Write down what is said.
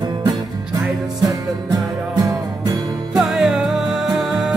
Try to set the night on fire.